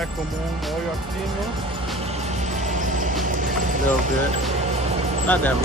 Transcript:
Como un hoyo aquí, ¿no? A little bit. Not that much.